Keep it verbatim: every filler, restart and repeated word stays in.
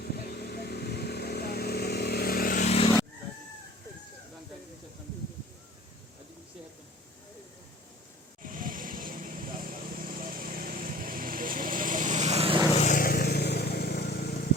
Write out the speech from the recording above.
Sehat.